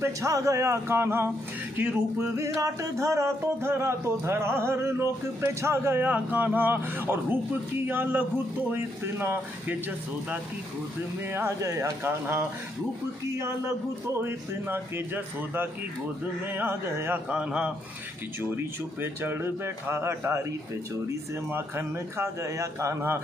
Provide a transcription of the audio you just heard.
पे छा गया कान्हा। कि रूप विराट धरा तो धरा तो धरा हर लोक पे छा गया कान्हा। और रूप किया लघु तो इतना कि जसोदा की गोद में आ गया कान्हा। रूप किया लघु तो इतना कि जसोदा की गोद में आ गया कान्हा। कि चोरी छुपे चढ़ बैठा अटारी पे, चोरी से माखन खा गया कान्हा।